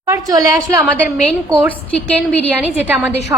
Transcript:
এবার চলে আসলো আমাদের main course chicken biryani, যেটা আমাদের।